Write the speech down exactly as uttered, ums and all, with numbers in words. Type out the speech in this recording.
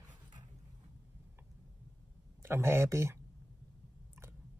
I'm happy.